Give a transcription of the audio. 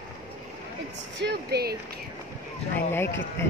It's too big. I like it.